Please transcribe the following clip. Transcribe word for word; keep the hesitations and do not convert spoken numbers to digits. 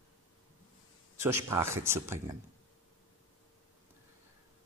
zur Sprache zu bringen.